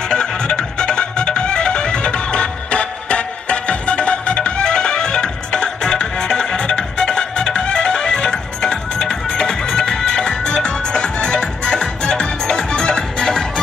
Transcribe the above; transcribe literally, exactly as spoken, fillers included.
(no speech)